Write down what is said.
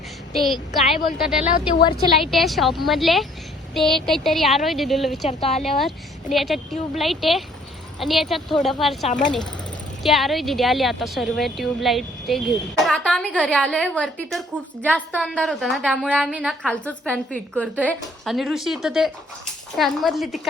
ते काय बोलतात त्याला, ते वरचे लाईट आहे शॉपमधले, ते काहीतरी आरोही दिदीला विचारतो आल्यावर. आणि याच्यात ट्यूब लाईट आहे आणि याच्यात थोडंफार सामान आहे. ते आरोही दिदी आली आता सर्व ट्यूब लाईट ते घेऊन. तर आता आम्ही घरी आलोय. वरती तर खूप जास्त अंधार होता ना, त्यामुळे आम्ही ना खालचंच फॅन फिट करतोय. आणि ऋषी इथं ते फॅन मधली ती.